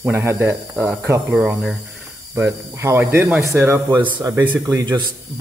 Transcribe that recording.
when I had that coupler on there. But how I did my setup was I basically just